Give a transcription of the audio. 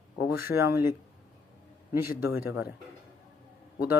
অবশ্যই আওয়ামী লীগ নিষিদ্ধ হইতে পারে। উদার।